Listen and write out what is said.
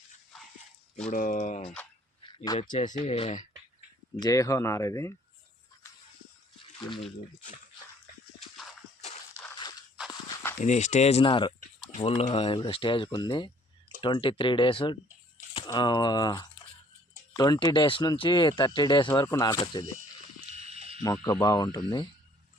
ఇప్పుడు ఇది వచ్చేసి జయహో నార్. ఇది స్టేజ్ నార్ ఫుల్ ఇప్పుడు స్టేజ్కి ఉంది. 23 డేస్, 20 డేస్ నుంచి 30 డేస్ వరకు నాటొచ్చేది. మొక్క బాగుంటుంది.